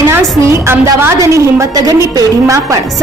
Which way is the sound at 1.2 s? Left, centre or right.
Right.